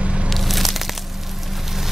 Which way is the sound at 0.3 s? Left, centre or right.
Centre.